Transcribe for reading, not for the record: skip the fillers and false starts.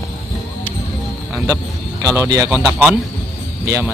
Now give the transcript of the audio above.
Mantap. Kalau dia kontak on, dia mati.